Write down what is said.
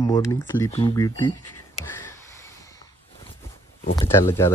Morning sleeping beauty. उठ चल, ज़्यादा।